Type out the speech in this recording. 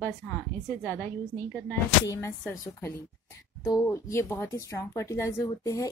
बस हाँ, इसे ज़्यादा यूज़ नहीं करना है, सेम एज सरसों खली। तो ये बहुत ही स्ट्रॉन्ग फर्टिलाइज़र होते हैं।